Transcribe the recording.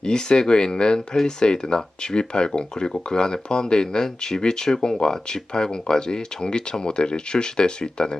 이세그에 있는 팰리세이드나 GV80 그리고 그 안에 포함되어 있는 GV70과 G80까지 전기차 모델이 출시될 수 있다는